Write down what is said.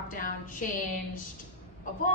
Lockdown changed, evolved.